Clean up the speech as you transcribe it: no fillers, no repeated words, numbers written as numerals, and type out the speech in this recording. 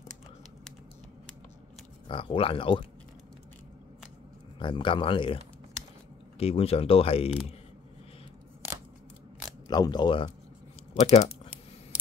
啊，好難扭，係唔夾硬嚟啦，基本上都係扭唔到噶啦，屈腳。